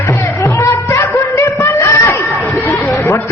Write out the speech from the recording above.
மொட்டை குண்டி பல்லை. மொட்டை.